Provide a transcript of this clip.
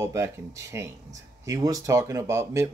Back in chains. He was talking about Mitt.